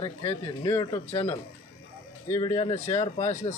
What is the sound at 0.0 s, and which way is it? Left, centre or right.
A man's voice, left.